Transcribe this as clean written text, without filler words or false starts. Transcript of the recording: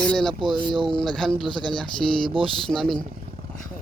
Na po yung nag-handle sa kanya, si boss namin.